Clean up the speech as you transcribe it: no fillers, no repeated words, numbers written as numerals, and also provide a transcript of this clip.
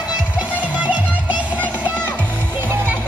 一緒に盛り上がっていきましょう。聞いてください。